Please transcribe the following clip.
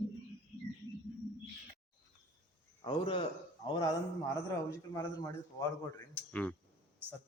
ಅವ್ರ ಆದಂತ ಮಹಾರಾಜ್ರ, ಔಜಿಕಲ್ ಮಹಾರಾಜ್ರು ಮಾಡಿದ ಪವಾಡಗಳ್ರಿ. ಸತ್ಯ.